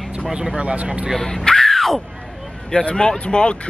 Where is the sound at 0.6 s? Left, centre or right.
Right.